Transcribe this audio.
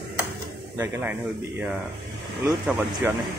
Đây cái này nó hơi bị lướt cho vận chuyển này.